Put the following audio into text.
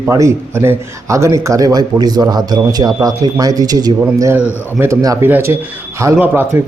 પાડી અને આગળની કાર્યવાહી પોલીસ દ્વારા હાથ ધરવામાં છે. આ પ્રાથમિક માહિતી છે જે પણ અમે તમને આપી રહ્યા છે. હાલમાં પ્રાથમિક.